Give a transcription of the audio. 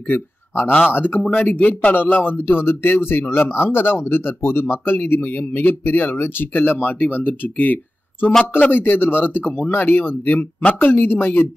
ஆனா அதுக்கு முன்னாடி வேட்பாளர்லாம் வந்துட்டு தேர்வு செய்யணும்ல, அங்கதான் வந்துட்டு தற்போது மக்கள் நீதி மய்யம் மிகப்பெரிய அளவுல சிக்கல்ல மாட்டி வந்துட்டு இருக்கு. ஸோ மக்களவை தேர்தல் வரத்துக்கு முன்னாடியே வந்துட்டு மக்கள் நீதி மைய